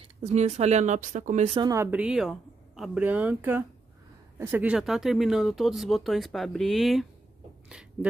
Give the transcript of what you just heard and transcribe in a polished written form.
As minhas Phalaenopsis tá começando a abrir, ó. A branca. Essa aqui já tá terminando todos os botões para abrir. Ainda